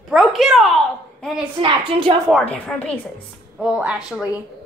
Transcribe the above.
Broke it all, and it snapped into 4 different pieces. Well, actually,